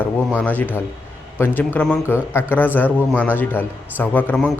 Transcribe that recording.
व मानाची ढाल. पंचम क्रमांक 11,000 व मानाची ढाल. सहावा क्रमांक.